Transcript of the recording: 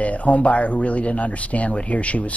The home buyer who really didn't understand what he or she was